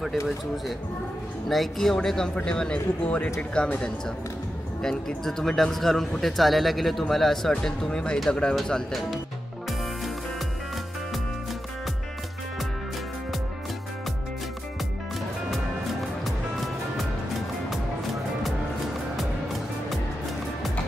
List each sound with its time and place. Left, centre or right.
1.5 s a man's voice: centre
4.8 s a man's voice: centre
15.5 s music: centre